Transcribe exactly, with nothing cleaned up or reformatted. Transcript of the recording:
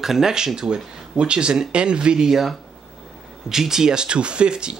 Connection to it, which is an NVIDIA G T S two fifty.